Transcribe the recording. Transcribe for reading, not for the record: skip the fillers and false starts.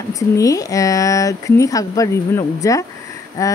An·chingni kni ka·gipa ribbon ong·ja.